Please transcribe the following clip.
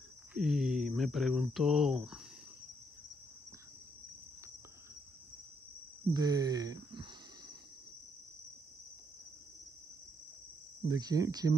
Y me preguntó de quién.